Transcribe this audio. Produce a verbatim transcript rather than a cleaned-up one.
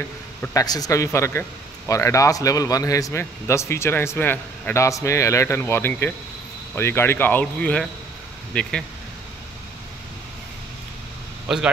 तो टैक्सेस का भी फ़र्क है। और ADAS level one है इसमें, दस फीचर हैं इसमें एडास में alert and warning के। और ये गाड़ी का आउट व्यू है, देखें। और इस गाड़ी।